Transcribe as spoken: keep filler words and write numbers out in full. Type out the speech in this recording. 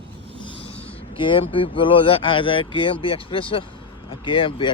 કેએમપી પેલો જાય, આ જાય કેએમપી એક્સપ્રેસ, આ કેએમપી.